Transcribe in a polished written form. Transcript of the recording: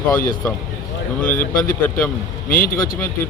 బాగు చేస్తాం, మిమ్మల్ని ఇబ్బంది పెట్టాము. మీ ఇంటికి వచ్చి మేము.